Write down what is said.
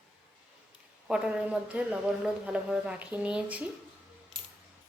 পটলের মধ্যে লবণ হলুদ ভালোভাবে মাখিয়ে নিয়েছি।